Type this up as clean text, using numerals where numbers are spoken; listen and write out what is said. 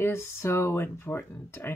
Is so important. I